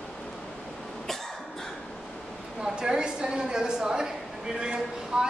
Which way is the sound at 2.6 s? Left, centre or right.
Centre.